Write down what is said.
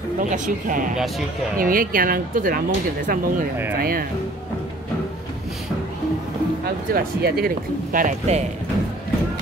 拢共收起来。共收起来。因为彼惊人足济人摸著，会使摸著，毋知影。啊，这嘛是啊，这个摆内底。